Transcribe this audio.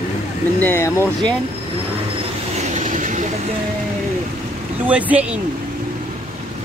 من مرجان. دابا الوزائن.